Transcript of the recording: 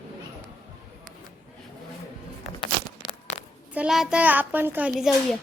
चला, आता आपण खाली जाऊया.